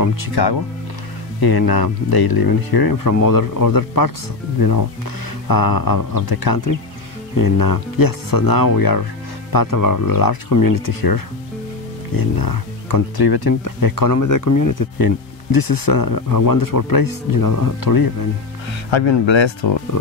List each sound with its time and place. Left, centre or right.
0.0 s speech: left
1.4 s speech: left
19.6 s speech: left